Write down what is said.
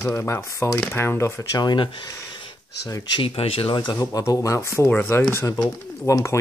About £5 off of China. So cheap as you like. I hope I bought about 4 of those. I bought 1.